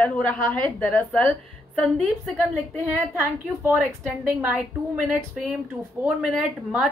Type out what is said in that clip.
हो रहा है। दरअसल संदीप सिकंद लिखते हैं, thank you for extending my 2 minutes fame to 4 minute, much।